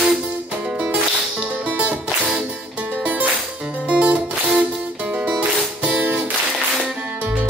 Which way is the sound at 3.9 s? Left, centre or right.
Right.